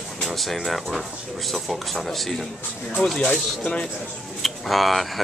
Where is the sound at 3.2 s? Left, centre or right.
Centre.